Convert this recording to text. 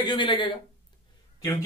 क्यों भी लगेगा? क्योंकि।